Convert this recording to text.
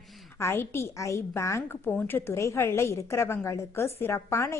ITI, bank போன்ற துறைகளில் இருக்கிறவங்களுக்கு சிறப்பான.